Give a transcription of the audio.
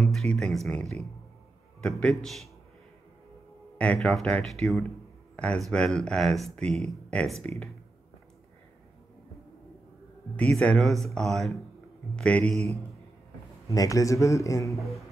Three things mainly: the pitch, aircraft attitude, as well as the airspeed. These errors are very negligible in